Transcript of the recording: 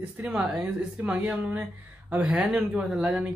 इस्त्री मांगी हम लोगों ने, अब है नहीं उनके पास, अल्लाह जाने।